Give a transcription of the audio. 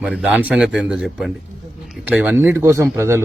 మరి దాని సంగతి ఏందో చెప్పండి. ఇట్లా ఇవన్నిటి కోసం ప్రజలు.